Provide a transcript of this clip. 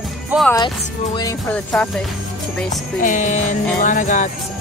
But we're waiting for the traffic to basically And Milana got